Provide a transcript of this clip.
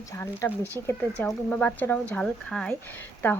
ঝালটা বেশি খেতে চাও কিংবা বাচ্চারাও ঝাল খায়, তাহলে।